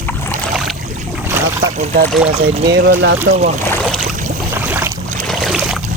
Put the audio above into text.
Atak kung dati yung side mirror na to ba.